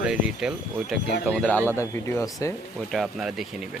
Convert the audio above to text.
Retail, ওইটা কিন্তু আমাদের আলাদা ভিডিও আছে, ওইটা আপনারা দেখে নেবেন।